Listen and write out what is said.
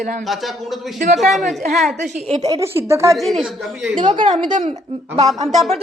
কাঁচা কুমড়ো তুমি সিদ্ধ দিবাকর, খাবে। হ্যাঁ, তো এটা এটা সিদ্ধ খাওয়ার জিনিস। আমি জানি না। দিবাকর, আমি তো তারপর।